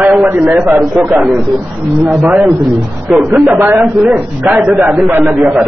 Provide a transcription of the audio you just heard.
Waɗannan ya faru ko kamin su? A bayan su ne. To tun da bayan su ne, ka yadda da abin da Annabi ya faɗa.